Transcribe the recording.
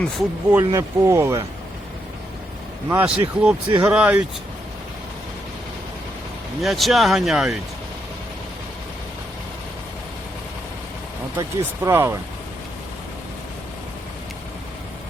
Футбольне поле. Наші хлопці грають, м'яча ганяють. Отакі справи.